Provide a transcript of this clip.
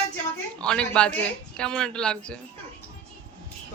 অনেক বাজে, কেমন একটা লাগছে।